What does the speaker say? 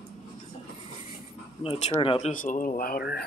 I'm going to turn up just a little louder.